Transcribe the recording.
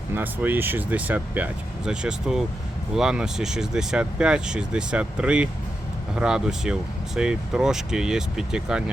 На свої 65. Зачасту в Ланосі 65-63 градусів. Це трошки є підтікання.